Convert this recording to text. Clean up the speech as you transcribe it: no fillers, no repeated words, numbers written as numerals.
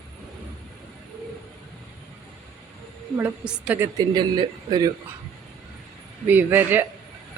നമ്മളെ പുസ്തകത്തിന്റെ ഒരു വിവര.